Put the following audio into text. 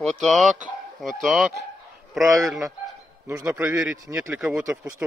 Вот так, вот так. Правильно. Нужно проверить, нет ли кого-то в пустом.